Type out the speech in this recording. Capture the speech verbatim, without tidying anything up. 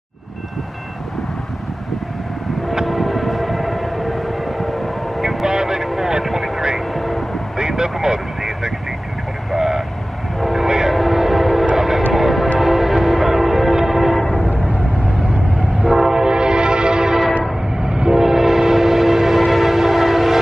Q five eighty-four twenty-three. Lead locomotive C S X T two twenty-five. Clear. Stop and forward. Bound.